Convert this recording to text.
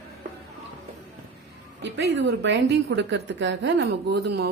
இப்போ இது ஒரு பைண்டிங் கொடுக்கறதுக்காக நம்ம கோதுமை.